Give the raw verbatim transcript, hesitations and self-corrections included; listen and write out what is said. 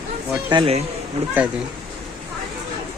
ಒಟ್ಟಿನಲ್ಲಿ ಹುಡುಕ್ತಾ ಇದ್ದೀವಿ.